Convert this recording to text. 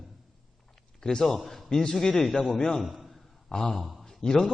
그래서 민수기를 읽다 보면 아, 이런